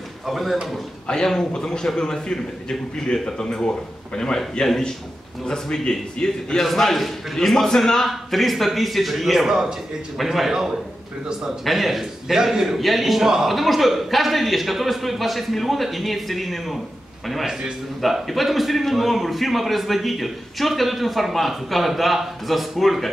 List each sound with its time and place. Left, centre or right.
0.3 s a man's voice: centre
1.0 s a man's voice: centre
6.6 s a man's voice: centre
8.1 s a man's voice: centre
9.5 s a man's voice: centre
10.1 s a man's voice: centre
11.6 s a man's voice: centre
13.3 s a man's voice: centre
13.6 s a man's voice: centre
17.5 s a man's voice: centre
18.2 s a man's voice: centre